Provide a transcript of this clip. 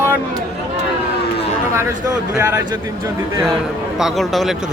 ছোট মানুষ তো 200, 250, 300 দিতে। পাগল টাগল একটু।